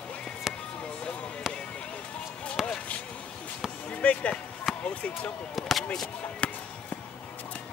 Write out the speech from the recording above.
You make that, I would say jumper, but you make that shot.